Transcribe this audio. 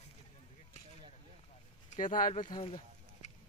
के थाहा अहिले थाहा हुन्छ।